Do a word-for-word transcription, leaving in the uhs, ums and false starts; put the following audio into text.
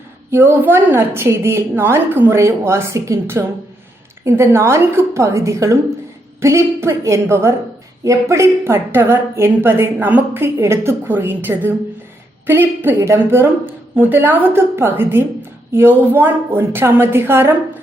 யோவான் நற்செய்தியில் நான்கு முறை வாசிக்கின்றோம். இந்த நான்கு பகுதிகளும் பிலிப்பு என்பவர் எப்படிப்பட்டவர் என்பதை நமக்கு எடுத்து கூறுகின்றது. பிலிப்பு இடம்பெறும் முதலாவது பகுதி யோவான் ஒன்றாம் அதிகாரம்.